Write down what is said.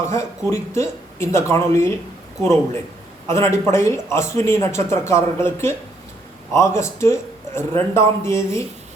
குறித்து இந்த காணொலியில் கூற உள்ளேன். அதன் அடிப்படையில் அஸ்வினி நட்சத்திரக்காரர்களுக்கு ஆகஸ்ட் 2ஆம் தேதி.